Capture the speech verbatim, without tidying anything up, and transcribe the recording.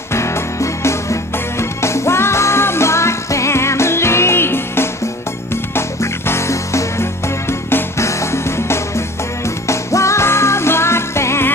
Why my family? Why my family?